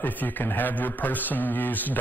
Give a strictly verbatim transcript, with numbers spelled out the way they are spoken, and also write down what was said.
If you can have your person use